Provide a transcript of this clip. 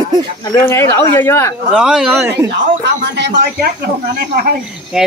Anh đưa ngay lỗ vô chưa? Rồi rồi. Lỗ không anh em ơi, chết luôn anh em ơi. Ngay.